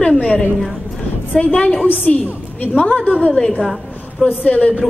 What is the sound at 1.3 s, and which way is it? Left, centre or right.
Speech, left.